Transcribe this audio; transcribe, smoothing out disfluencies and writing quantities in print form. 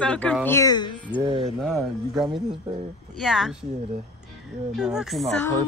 So confused. Yeah, nah, you got me this, babe. Yeah. Appreciate it. Yeah, nah, it looks so